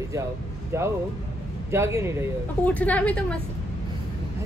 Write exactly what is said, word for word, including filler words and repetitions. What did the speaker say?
जाओ जाओ, जा क्यों नहीं रही हो? उठना भी तो मस्त।